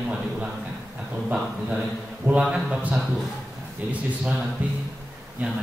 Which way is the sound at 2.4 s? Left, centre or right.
Centre.